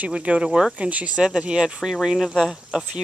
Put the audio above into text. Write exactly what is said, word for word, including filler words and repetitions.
She would go to work, and she said that he had free reign of the a few.